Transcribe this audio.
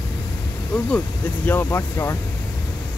Oh look, it's a yellow boxcar.